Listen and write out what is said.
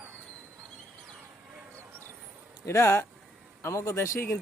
এটা আমাকে দেশেই কিন্তু।